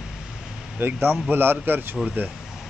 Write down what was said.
एकदम ब्लर कर छोड़ दे।